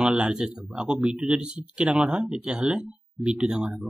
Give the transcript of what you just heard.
Largest হ'ব। আকৌ বিটো যদি চিতকৈ ডাঙৰ হয়, তেতিয়াহ'লে বিটো ডাঙৰ হ'ব।